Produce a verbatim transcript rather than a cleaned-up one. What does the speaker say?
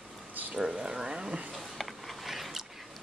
Stir that around.